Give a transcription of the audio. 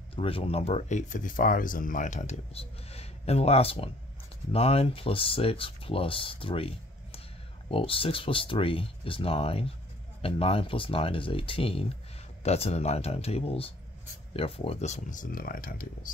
The original number, 855, is in the 9 timetables. And the last one, 9 plus 6 plus 3. Well, 6 plus 3 is 9, and 9 plus 9 is 18. That's in the 9 timetables. Therefore, this one's in the 9 timetables.